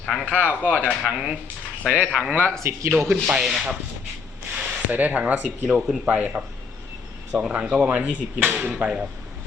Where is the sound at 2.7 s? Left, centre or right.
Right.